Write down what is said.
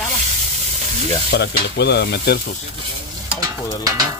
Ya. Para que le pueda meter sus... Ay, joder, la madre.